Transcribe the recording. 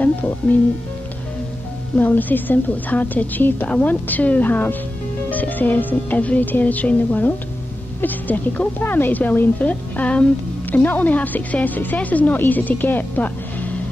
Simple. I mean, well, when I say simple, it's hard to achieve, but I want to have success in every territory in the world, which is difficult, but I might as well aim for it. And not only have success, success is not easy to get, but